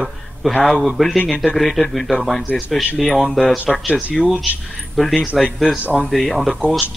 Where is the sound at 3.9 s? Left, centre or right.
Left.